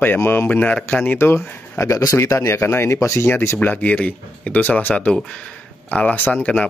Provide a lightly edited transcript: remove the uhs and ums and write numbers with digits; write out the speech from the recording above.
Membenarkan itu agak kesulitan ya, karena ini posisinya di sebelah kiri. Itu salah satu alasan kenapa.